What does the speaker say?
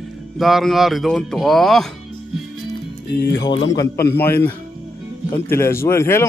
Dar nga ri dawn tawh a, i haw lam kan pan hmain kan ti leh zuai ang. He.